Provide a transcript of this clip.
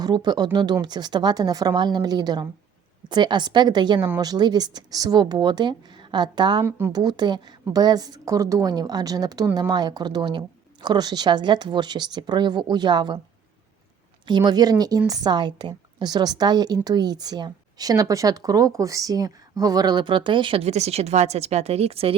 Групи однодумців, ставати неформальним лідером. Цей аспект дає нам можливість свободи та бути без кордонів, адже Нептун не має кордонів. Хороший час для творчості, прояву уяви, ймовірні інсайти, зростає інтуїція. Ще на початку року всі говорили про те, що 2025 рік – це рік.